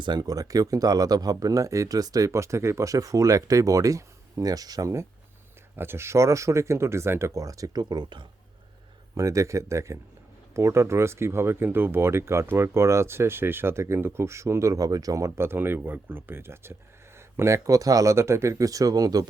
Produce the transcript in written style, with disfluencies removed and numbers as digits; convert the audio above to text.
Design করা, কেউ কিন্তু আলাদা ভাববেন না। এই ড্রেসটা এই পাশ থেকে এই পাশে ফুল একটাই বডি। নিয়ে আসো সামনে। আচ্ছা, সরাসরি কিন্তু ডিজাইনটা করা আছে, একটু উপরে ওঠা, মানে দেখেন পুরোটা ড্রেস কীভাবে কিন্তু বডি কাটওয়ার্ক করা আছে, সেই সাথে কিন্তু খুব সুন্দরভাবে জমাট বাঁধানো এই ওয়ার্কগুলো পেয়ে যাচ্ছে। মানে এক কথা আলাদা টাইপের কিছু এবং।